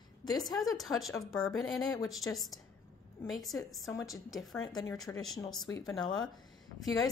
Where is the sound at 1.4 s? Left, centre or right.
Centre.